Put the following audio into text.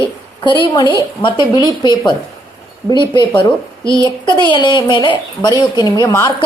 ಕರಿಮಣಿ ಮತ್ತು ಬಿಳಿ ಪೇಪರು ಈ ಎಕ್ಕದ ಎಲೆ ಮೇಲೆ ಬರೆಯೋಕ್ಕೆ ನಿಮಗೆ ಮಾರ್ಕರ್.